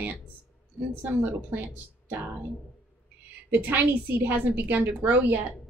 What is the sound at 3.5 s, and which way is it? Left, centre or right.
A woman's voice, right.